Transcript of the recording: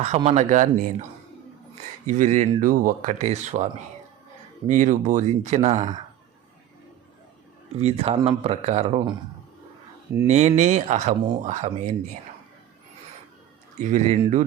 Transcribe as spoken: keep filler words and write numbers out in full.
అహమనగా నేను, ఇవి రెండు ఒక్కటే స్వామి. మీరు బోధించిన విధానం ప్రకారం నేనే అహము, అహమే నేను, ఇవి రెండు.